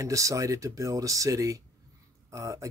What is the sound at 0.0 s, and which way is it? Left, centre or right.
Speech, right.